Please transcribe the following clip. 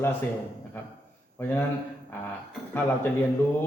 ลาร์เซลล์นะครับ เพราะฉะนั้น ถ้าเราจะเรียนรู้